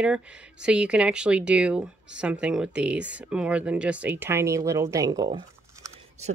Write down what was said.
So you can actually do something with these more than just a tiny little dangle. So